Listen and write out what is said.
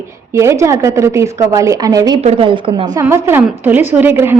ఏ జాగ్రత్తలు తీసుకోవాలి అనేవి ఇప్పుడు తెలుసుకుందాం. సంవత్సరం తొలి సూర్యగ్రహణం.